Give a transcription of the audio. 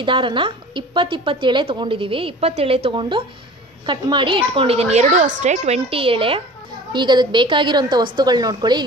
ದಾರನ 20-20 ಎಳೆ ತೊಗೊಂಡಿದ್ದೀವಿ. 20 ಎಳೆ ತೊಗೊಂಡು ಕಟ್ ಮಾಡಿ ಇಟ್ಕೊಂಡಿದ್ದೀನಿ. ಎರಡೂ ಅಷ್ಟೇ 20 ಎಳೆ. ಈಗ ಅದಕ್ಕೆ ಬೇಕಾಗಿರೋಂಥ ವಸ್ತುಗಳು ನೋಡ್ಕೊಳ್ಳಿ.